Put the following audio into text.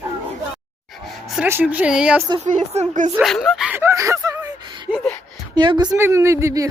Срочне включення, я Софії сумку зверну. Вона за мною йде. Я усміхнений дебіл.